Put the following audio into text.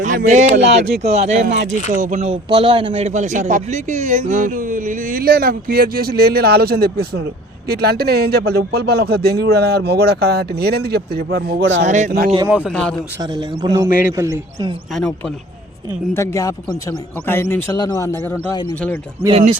అదే లాజిక్, అదే మ్యాజిక్. ఇప్పుడు నువ్వు ఉప్పలు, ఆయన మేడిపల్లి సార్. పబ్లిక్ ఏం వీళ్ళే నాకు క్రియేట్ చేసి లేని లేని ఆలోచన తెప్పిస్తున్నాడు. ఇట్లా అంటే నేను ఏం చెప్పాలి? ఉప్పల్ పాలెం ఒకసారి దెంగి కూడా అన్నారు, మొగోడా కాదా అంటే నేను ఎందుకు చెప్తా చెప్పారు మొగోడా సరే నాకు ఏమవసరం? కాదు, సరేలే. ఇప్పుడు నువ్వు మేడిపల్లి, ఆయన ఉప్పలు, ఇంత గ్యాప్ కొంచెమే. ఒక 5 నిమిషాల్లో నువ్వు ఆయన దగ్గర ఉంటావు, 5 నిమిషాలు ఉంటావు. మీరు ఎన్ని